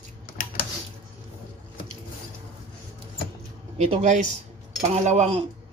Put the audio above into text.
Ito guys, pangalawang